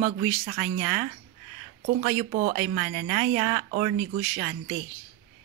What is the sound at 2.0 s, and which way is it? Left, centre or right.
Speech, centre.